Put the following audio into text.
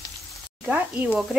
ಈಗ ಈ ಒಗ್ಗರಣೆ.